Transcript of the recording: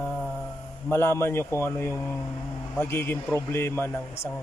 Malaman nyo kung ano yung magiging problema ng isang